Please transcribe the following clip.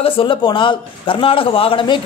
சொல்ல போனால் கர்நாடக வாகனமே.